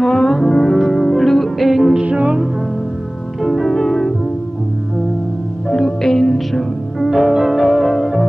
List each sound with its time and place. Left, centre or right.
0.0 s music: centre
2.0 s music: right
3.4 s harp: centre
3.7 s music: centre
5.7 s music: centre
7.1 s music: centre